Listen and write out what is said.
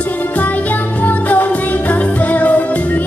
Йому довгенько все.